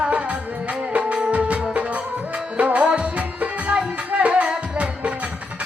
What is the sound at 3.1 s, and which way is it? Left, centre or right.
Music, right.